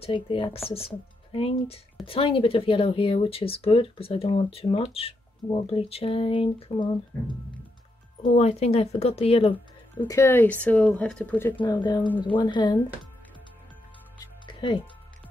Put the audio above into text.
Take the excess of paint. A tiny bit of yellow here, which is good because I don't want too much. Wobbly chain, come on. Oh, I think I forgot the yellow. Okay, so I'll have to put it now down with one hand. Okay.